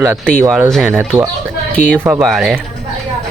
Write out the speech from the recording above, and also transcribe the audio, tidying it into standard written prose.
လာတေးသွားလို့ဆိုရင်လည်း သူကပြေးဖတ်ပါတယ်။